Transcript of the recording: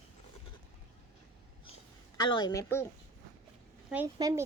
อร่อยไหมปื้ม ไม่มี